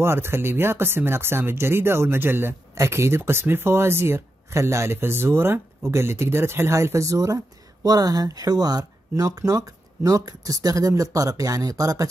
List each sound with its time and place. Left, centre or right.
0.0 s speech: right